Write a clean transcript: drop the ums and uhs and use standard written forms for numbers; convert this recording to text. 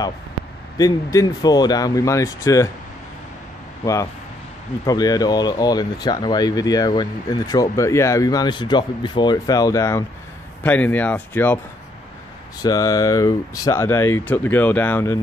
Didn't fall down. We managed to, well, you probably heard it all in the chatting away video and in the truck, but yeah, we managed to drop it before it fell down. Pain in the arse job. So Saturday took the girl down.